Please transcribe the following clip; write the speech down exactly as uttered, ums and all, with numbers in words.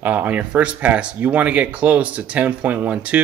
uh, on your first pass. You wanna get close to ten point one two.